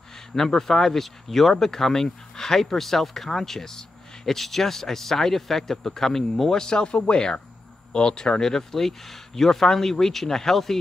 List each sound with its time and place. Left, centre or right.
0.3 s speech: centre
6.5 s speech: left
8.4 s speech: centre